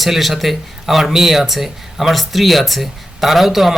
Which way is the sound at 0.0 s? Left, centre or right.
Centre.